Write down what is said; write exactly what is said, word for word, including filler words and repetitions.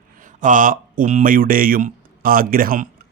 ആ ഉമ്മയുടെയും ആഗ്രഹം.